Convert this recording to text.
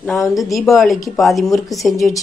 நான் வந்து தீபாவளிக்கு பாதி முறுக்கு செஞ்சு வச்சு.